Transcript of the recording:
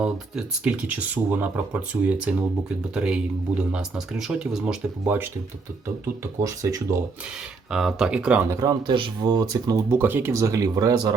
Скільки часу вона пропрацює, цей ноутбук, від батареї, буде в нас на скріншоті, ви зможете побачити. Тобто тут також все чудово. Так, екран. Екран теж в цих ноутбуках, як і взагалі в Razer.